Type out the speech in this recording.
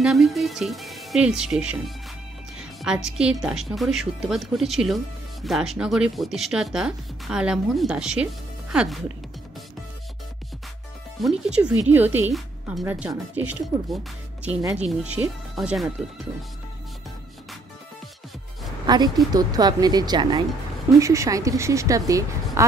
নামে হয়েছে rail station. আজকে দাসনগরের সূত্রপাত ঘটেছিল দাসনগরের প্রতিষ্ঠাতা আলামোহন দাসের হাত ধরে। এমনই কিছু ভিডিওতেই আমরা জানার চেষ্টা করব চেনা জিনিসের অজানা তথ্য। আরেকটি তথ্য আপনাদের জানাই, 1937 খ্রিস্টাব্দে।